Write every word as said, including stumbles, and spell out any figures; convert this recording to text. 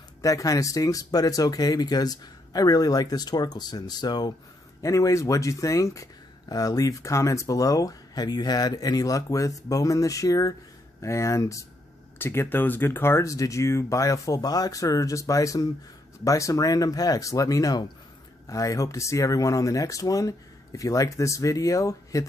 That kind of stinks, but it's okay because I really like this Torkelson. So anyways, what'd you think? Uh, leave comments below. Have you had any luck with Bowman this year? And to get those good cards, did you buy a full box or just buy some buy some random packs? Let me know. I hope to see everyone on the next one. If you liked this video, hit